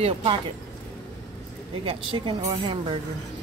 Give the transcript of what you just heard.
Pocket. They got chicken or hamburger.